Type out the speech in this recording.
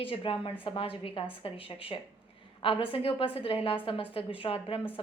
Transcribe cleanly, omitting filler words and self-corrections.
જ બ્રાહ્મણ સમાજ વિકાસ કરી શકશે. આ પ્રસંગે ઉપસ્થિત રહેલા સમસ્ત ગુજરાત બ્રહ્મ.